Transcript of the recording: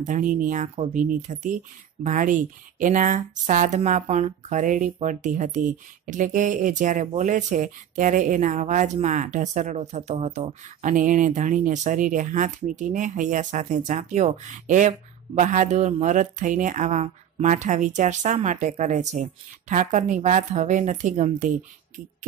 ધણીની આંખો ભીની થતી ભાળી એના સાદમાં પણ ખરેડી પડતી હતી. એટલે કે એ જ્યારે બોલે છે ત્યારે એના અવાજમાં ઢસરડો થતો હતો. અને એણે ધણીને શરીરે હાથ વીંટીને હૈયા સાથે ચાંપ્યો, એ બહાદુર મરદ થઈને આવા માઠા વિચાર શા માટે કરે છે? ઠાકરની વાત હવે નથી ગમતી.